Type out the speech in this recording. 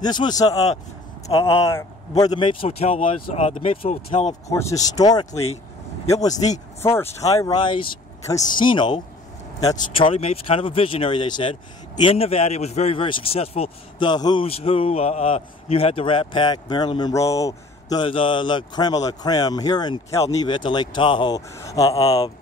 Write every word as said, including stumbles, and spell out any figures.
This was uh, uh, uh, where the Mapes Hotel was. Uh, the Mapes Hotel, of course, historically, it was the first high-rise casino. That's Charlie Mapes, kind of a visionary, they said. In Nevada, it was very, very successful. The who's who, uh, uh, you had the Rat Pack, Marilyn Monroe, the, the La Creme de la Creme here in Cal Neva at the Lake Tahoe. Uh, uh,